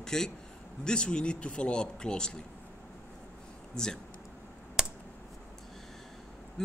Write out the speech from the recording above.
Okay, this we need to follow up closely. زين.